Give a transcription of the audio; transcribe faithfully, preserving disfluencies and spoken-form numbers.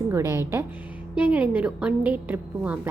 കൂടെ ആയിട്ട് ഞങ്ങൾ ഇന്നൊരു one day trip പോകാൻ.